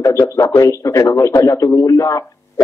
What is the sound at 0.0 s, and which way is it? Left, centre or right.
A man's voice, left.